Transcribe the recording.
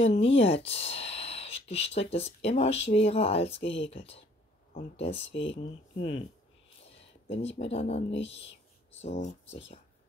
Funktioniert. Gestrickt ist immer schwerer als gehäkelt. Und deswegen bin ich mir da noch nicht so sicher.